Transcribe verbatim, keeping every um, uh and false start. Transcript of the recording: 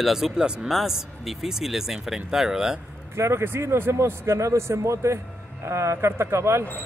Las duplas más difíciles de enfrentar, ¿verdad? Claro que sí, nos hemos ganado ese mote a carta cabal.